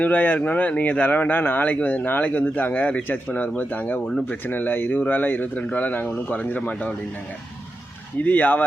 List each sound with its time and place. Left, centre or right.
0.0 s speech: left
8.2 s speech: left